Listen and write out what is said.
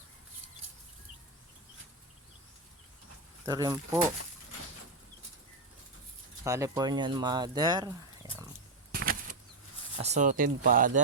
Ito rin po. Californian mother. Ayan. Assorted father.